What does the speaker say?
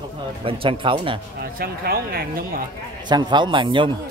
Bên sân khấu nè. Sân khấu ngàn nhung ạ. Sân khấu màn nhung.